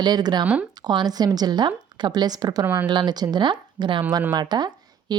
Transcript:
గ్రామం కోనసీమ జిల్లా కపిలేశ్వరపురం మండలానికి చెందిన గ్రామం అన్నమాట. ఈ